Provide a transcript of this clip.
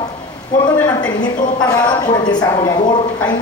Cuotas de mantenimiento no pagadas por el desarrollador Jaime.